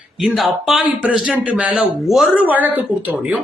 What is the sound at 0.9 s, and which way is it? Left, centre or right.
Speech, right.